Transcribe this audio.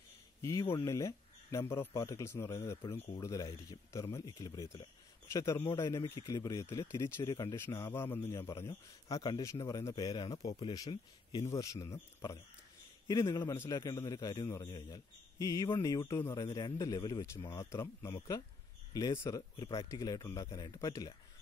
E1-ലെ number of particles എന്ന് പറയുന്നത് എപ്പോഴും കൂടുതലായിരിക്കും തെർമൽ ഇക്വിലിബ്രിയത്തിൽ. പക്ഷേ തെർമോഡൈനാമിക് ഇക്വിലിബ്രിയത്തിൽ തിരിച്ചൊരു കണ്ടീഷൻ ആവാമെന്ന് ഞാൻ പറഞ്ഞു. ആ കണ്ടീഷന് പറയുന്ന പേരാണ് പോപ്പുലേഷൻ ഇൻവേർഷൻ എന്ന് പറഞ്ഞു. ഇനി നിങ്ങൾ മനസ്സിലാക്കേണ്ടുന്ന ഒരു കാര്യം എന്ന് പറഞ്ഞു കഴിഞ്ഞാൽ ഈ E1 E2 എന്ന് പറയുന്ന രണ്ട് ലെവൽ വെച്ച് മാത്രം നമുക്ക് ലേസർ ഒരു പ്രാക്ടിക്കലായിട്ട് ഉണ്ടാക്കാനായിട്ട് പറ്റില്ല.